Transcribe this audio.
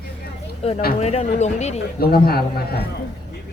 เออน้องหนูเดี๋ยวหนูลงดีดี ลงนภาลงมาค่ะ